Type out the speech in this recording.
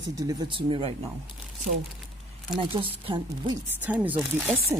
It delivered to me right now. So, and I just can't wait. Time is of the essence.